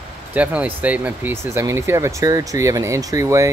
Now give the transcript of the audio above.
Definitely statement pieces. I mean, if you have a church or you have an entryway,